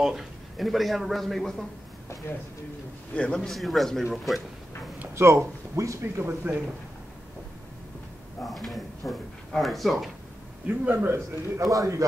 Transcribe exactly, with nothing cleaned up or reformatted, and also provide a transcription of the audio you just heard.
Anybody have a resume with them? Yes. Yeah, let me see your resume real quick. So we speak of a thing. Oh man, perfect. All right, so you remember, a lot of you guys.